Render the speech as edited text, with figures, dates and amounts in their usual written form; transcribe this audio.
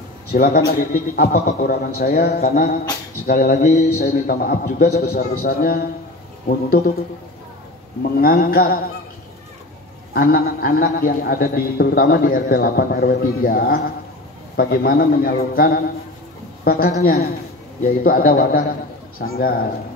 Silakan kritik apa kekurangan saya, karena sekali lagi saya minta maaf juga sebesar-besarnya untuk mengangkat anak-anak yang ada di, terutama di RT 8 RW 3, bagaimana menyalurkan bakatnya, yaitu ada wadah sanggar.